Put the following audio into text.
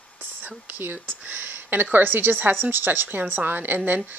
So cute. And of course, he just has some stretch pants on. And then